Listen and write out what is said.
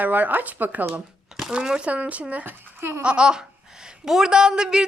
Var. Aç bakalım. Bu yumurtanın içinde. Aa! Buradan da bir